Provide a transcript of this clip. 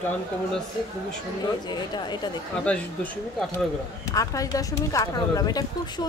Uncommon আছে, খুবই সুন্দর। এই যে এটা দেখুন, 28.18 গ্রাম। 28.18 গ্রাম। এটা খুব সুন্দর।